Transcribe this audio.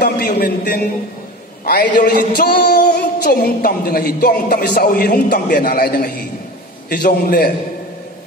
Tampi um intin, ideology chom chom hung tam ding ahi, tua hung tam isah u hi hung tam be nalai ding ahi. Hijongle,